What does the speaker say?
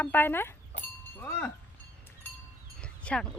ไปนะ ช่าง